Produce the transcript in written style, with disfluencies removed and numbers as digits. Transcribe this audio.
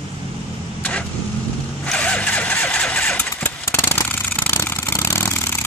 (no speech)